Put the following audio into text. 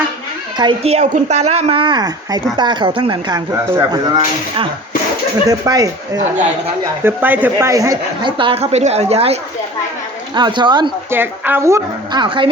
ไข่เจียวคุณตาละมา ให้คุณตาเขาทั้งนั้นข้างพวกตัว แซ่บไปแล้วนะ อ่ะเธอไปเออ ใหญ่มาทานใหญ่ เธอไปเธอไปให้ตาเข้าไปด้วยเอาย้ายอ้าวช้อนแจกอาวุธอ้าวใคร